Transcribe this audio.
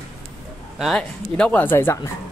Đấy, inox là dày dặn.